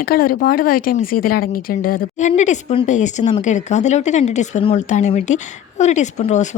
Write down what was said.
അതിനേക്കാൾ ഒരുപാട് vitamin C ഇതിൽ അടങ്ങിയിട്ടുണ്ട്. അത് 2 ടീസ്പൂൺ പേസ്റ്റ് നമുക്ക് എടുക്കാം. അതിലോട്ട് 2 teaspoon Multani mitti, 1 teaspoon rose.